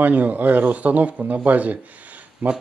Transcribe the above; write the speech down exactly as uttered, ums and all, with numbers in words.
Аэроустановку на базе.